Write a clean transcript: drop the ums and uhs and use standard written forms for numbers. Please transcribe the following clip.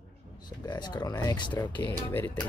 So guys, Corona Extra, okay, very tasty.